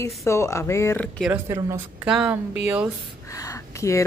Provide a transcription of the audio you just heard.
A ver, quiero hacer unos cambios. Quiero